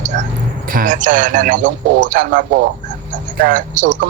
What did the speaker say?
ครับ แต่นั่นนะหลวงปู่ท่านมาบอกนะก็สูตรก็